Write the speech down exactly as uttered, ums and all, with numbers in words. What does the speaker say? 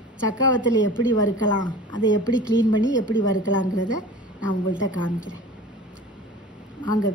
சக்கா வத்தல் எப்படி வறுக்கலாம், அதை எப்படி க்ளீன் பண்ணி எப்படி வறுக்கலாங்கிறத நான் உங்கள்கிட்ட காமிக்கிறேன். வாங்க.